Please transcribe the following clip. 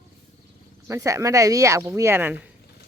มันได้เวียกบักเวียนั่น